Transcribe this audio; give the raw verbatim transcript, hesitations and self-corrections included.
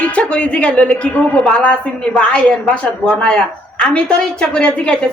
ইচ্ছা করে জিগাই লইলে কি গো ভালো আছেন নি বা আইেন বাসাত বানায়া, আমি তোর ইচ্ছা করে জিগাইতে।